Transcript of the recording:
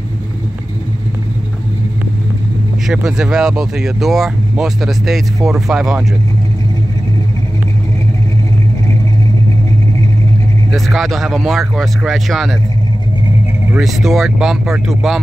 Shipping's available to your door. Most of the states, 400 to 500. This car don't have a mark or a scratch on it. Restored bumper to bumper.